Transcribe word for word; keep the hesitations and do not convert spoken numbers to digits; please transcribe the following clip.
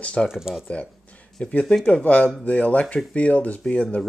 Let's talk about that. If you think of um, the electric field as being the